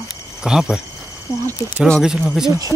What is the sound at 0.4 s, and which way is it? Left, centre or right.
Speech, centre.